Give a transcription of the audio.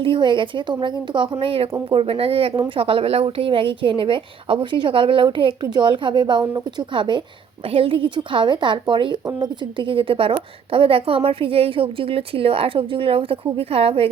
হয়ে গেছে। তোমরা কিন্তু কখনোই এরকম করবে না যে একদম সকালবেলা উঠেই ম্যাগি খেয়ে নেবে। অবশ্যই সকালবেলা উঠে একটু জল খাবে বা অন্য কিছু খাবে, হেলদি কিছু খাবে, তারপরেই অন্য কিছুর দিকে যেতে পারো। তবে দেখো আমার ফ্রিজে এই সবজিগুলো ছিল, আর সবজিগুলোর অবস্থা খুবই খারাপ হয়ে।